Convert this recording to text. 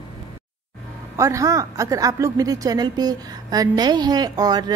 और हाँ, अगर आप लोग मेरे चैनल पे नए हैं और